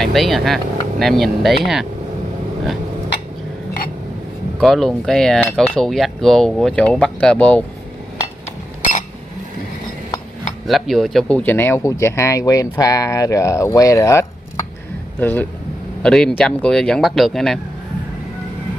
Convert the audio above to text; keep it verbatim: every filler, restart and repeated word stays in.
Tí rồi ha, anh em nhìn đấy ha. À. Có luôn cái cao su giác gô của chỗ bắt bô, lắp vừa cho Future Neo, Future hai, quen pha R, que rờ ét, rim trăm của vẫn bắt được nha anh em.